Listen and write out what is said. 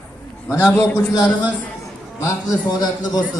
Mana bu o'quvchilarimiz baxtli, saodatli bo'lsin.